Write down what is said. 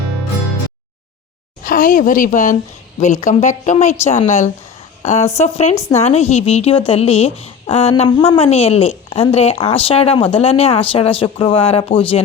Hi everyone, welcome back to my channel. So friends, ನಾನು ಈ ವಿಡಿಯೋದಲ್ಲಿ ನಮ್ಮ ಮನೆಯಲ್ಲಿ ಅಂದರೆ ಆಷಾಢ ಮೊದಲನೇ ಆಷಾಢ ಶುಕ್ರವಾರ ಪೂಜೆ.